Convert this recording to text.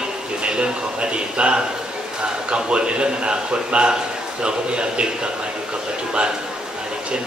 อยู่ในเรื่องของอดีตบ้าง กังวลในเรื่องอนาคตบ้างเราก็พยายามดึงกลับมาอยู่กับปัจจุบันอย่างเช่น